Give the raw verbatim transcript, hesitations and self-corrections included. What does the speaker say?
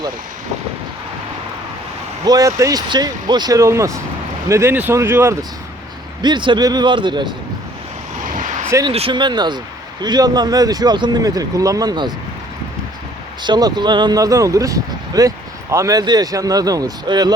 Olarak. Bu hayatta hiçbir şey boş yere olmaz. Nedeni sonucu vardır. Bir sebebi vardır her şeyin. Senin düşünmen lazım. Yüce Allah'ın verdiği şu akıl nimetini kullanman lazım. İnşallah kullananlardan oluruz ve amelde yaşayanlardan oluruz. Öyle.